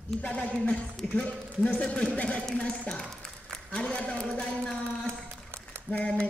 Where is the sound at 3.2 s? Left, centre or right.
Left.